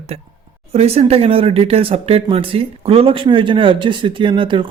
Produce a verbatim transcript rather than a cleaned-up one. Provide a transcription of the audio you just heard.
ರೀಸೆಂಟಾಗಿ ಏನಾದರೂ details update ಮಾಡಿಸಿ ಗೃಹಲಕ್ಷ್ಮಿ ಯೋಜನೆ ಅರ್ಜಿ ಸ್ಥಿತಿಯನ್ನು ತಿಳ್ಕೊ.